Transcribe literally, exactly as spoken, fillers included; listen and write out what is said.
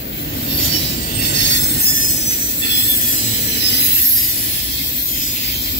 (no speech)